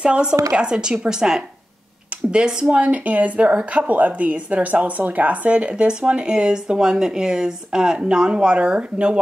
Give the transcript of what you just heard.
Salicylic acid 2%. This one is, there are a couple of these that are salicylic acid. This one is the one that is non-water, no